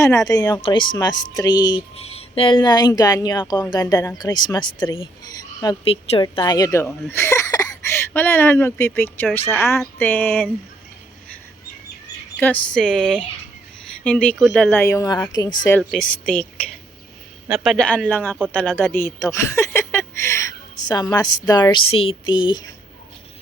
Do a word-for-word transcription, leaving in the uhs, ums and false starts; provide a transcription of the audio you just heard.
Natin yung Christmas tree. Dahil naengganyo ako, ang ganda ng Christmas tree. Magpicture tayo doon. Wala naman magpipicture sa atin. Kasi hindi ko dala yung aking selfie stick. Napadaan lang ako talaga dito sa Masdar City.